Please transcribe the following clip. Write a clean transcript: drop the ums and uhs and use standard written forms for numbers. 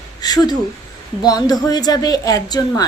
শুধু বন্ধ হয়ে যাবে একজন।